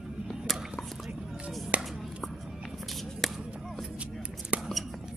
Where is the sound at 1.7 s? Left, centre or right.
Right.